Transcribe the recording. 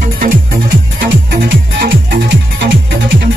(no speech)